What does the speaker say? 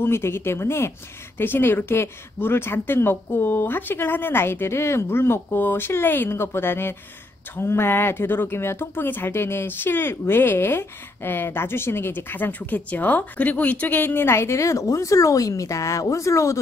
도움이 되기 때문에, 대신에 이렇게 물을 잔뜩 먹고 합식을 하는 아이들은 물 먹고 실내에 있는 것보다는 정말 되도록이면 통풍이 잘 되는 실외에 놔주시는 게 이제 가장 좋겠죠. 그리고 이쪽에 있는 아이들은 온슬로우입니다. 온슬로우도